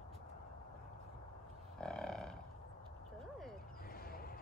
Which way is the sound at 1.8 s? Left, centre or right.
Centre.